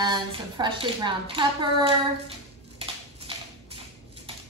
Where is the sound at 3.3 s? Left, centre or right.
Centre.